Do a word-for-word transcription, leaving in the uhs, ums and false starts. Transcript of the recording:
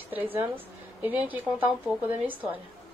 Três anos e vim aqui contar um pouco da minha história.